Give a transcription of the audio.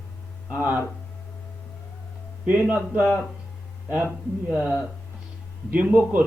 R pen of the Demoko.